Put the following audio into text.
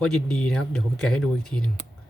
ก็ยินดีนะครับ เดี๋ยวผมแกะให้ดูอีกทีหนึ่ง